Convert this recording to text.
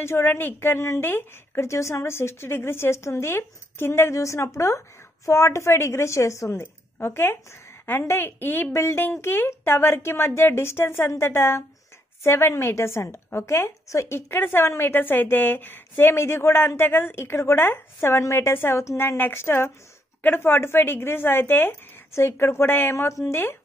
చూడండి, ఇక్కడ నుండి ఇక్కడ చూసినప్పుడు 60 డిగ్రీస్ చేస్తుంది, కిందకి చూసినప్పుడు 45 డిగ్రీస్ చేస్తుంది. ఓకే, అంటే ఈ బిల్డింగ్కి టవర్కి మధ్య డిస్టెన్స్ ఎంతట? 7 మీటర్స్ అంట. ఓకే, సో ఇక్కడ 7 మీటర్స్ అయితే సేమ్ ఇది కూడా అంతే కదా, ఇక్కడ కూడా 7 మీటర్స్ అవుతుంది. అండ్ నెక్స్ట్ ఇక్కడ 45 డిగ్రీస్ అయితే సో ఇక్కడ కూడా ఏమవుతుంది?